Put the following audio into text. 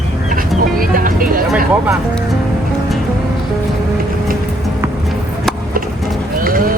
ยังไม่ครบอ่ะ เออ